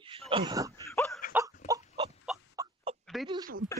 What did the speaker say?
They just.